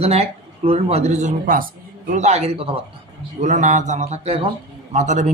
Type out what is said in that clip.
1, chlorine 35.5। এগুলো তো আগেরই কথাবার্তা, এগুলো না জানা থাকলে এখন মাথাটা।